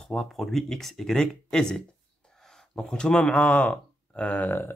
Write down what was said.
3 produits X, Y et Z. Donc نتوما مع.